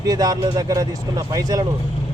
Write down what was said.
లబ్ధిదారుల దగ్గర తీసుకున్న పైసలను.